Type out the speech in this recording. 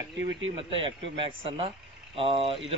Activity ಮತ್ತೆ active Max ಅನ್ನ ಇದರ.